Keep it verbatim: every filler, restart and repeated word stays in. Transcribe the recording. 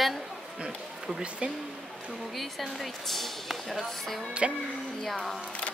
응, 보르센. 불고기 샌드위치 열어주세요. 짠. 이야.